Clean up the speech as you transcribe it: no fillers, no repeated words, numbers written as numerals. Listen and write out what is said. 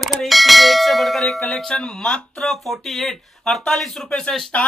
बढ़कर एक चीज, एक से बढ़कर एक कलेक्शन, मात्र 48 रुपए से स्टार्ट।